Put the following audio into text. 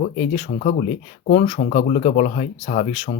এই যে সংখ্যাগুলি, কোন সংখ্যাগুলোকে বলা হয় স্বাভাবিক সংখ্যা?